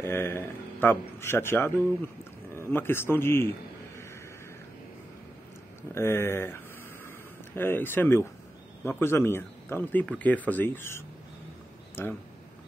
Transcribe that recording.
Tá chateado, é uma questão de... Isso é meu, uma coisa minha, tá? Não tem por que fazer isso, né?